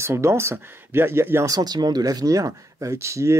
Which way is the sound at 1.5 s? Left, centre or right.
Right.